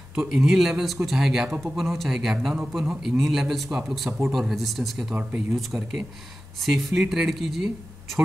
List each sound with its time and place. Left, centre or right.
0.3 s speech: centre